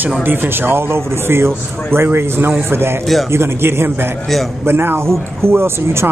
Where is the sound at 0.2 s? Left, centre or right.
Right.